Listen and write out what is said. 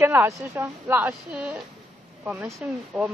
跟老师说，老师，我们。